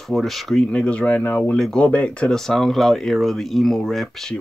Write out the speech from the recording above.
For the street niggas right now? Will it go back to the SoundCloud era, the emo rap shit?